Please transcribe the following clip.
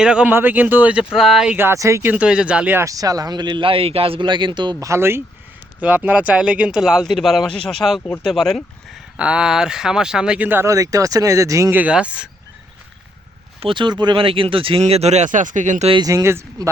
এরকমভাবে কিন্তু এই যে প্রায় গাছেই কিন্তু এই যে জালি আসছে আলহামদুলিল্লাহ। এই গাছগুলা কিন্তু ভালোই। তো আপনারা চাইলে কিন্তু লাল তীর বারোমাসি শশাও করতে পারেন। আর আমার সামনে কিন্তু আরও দেখতে পাচ্ছেন এই যে ঝিঙ্গে গাছ, প্রচুর পরিমাণে কিন্তু ঝিঙ্গে ধরে আছে। আজকে কিন্তু এই ঝিঙ্গে।